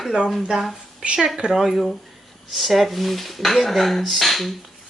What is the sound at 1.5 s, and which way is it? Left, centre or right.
Speech, centre.